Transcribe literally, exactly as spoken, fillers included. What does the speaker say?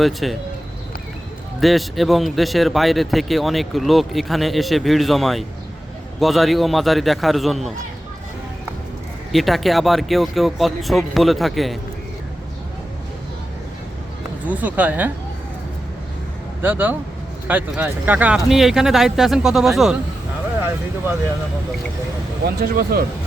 রয়েছে। দেশ এবং দেশের বাইরে থেকে অনেক লোক এখানে এসে ভিড় জমায় গজারি ও মাজারি দেখার জন্য। এটাকে আবার কেউ কেউ কচ্ছপ বলে থাকে। জুসও খায়। হ্যাঁ, দাও দাও, খাই তো খাই। কাকা, আপনি এইখানে দায়িত্বে আছেন কত বছর? পঞ্চাশ বছর।